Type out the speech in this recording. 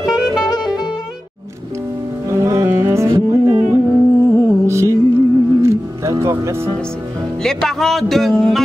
D'accord, merci. Les parents de